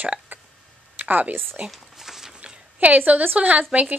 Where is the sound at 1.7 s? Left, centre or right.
Centre.